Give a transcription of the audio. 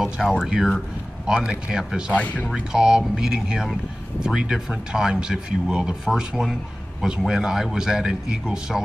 Tower here on the campus. I can recall meeting him three different times, if you will. The first one was when I was at an Eagle